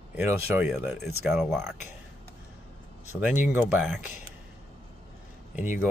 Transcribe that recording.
It'll show you that it's got a lock. So then you can go back and you go